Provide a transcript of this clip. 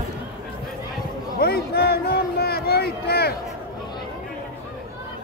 Võitle, Nõmme, võitle!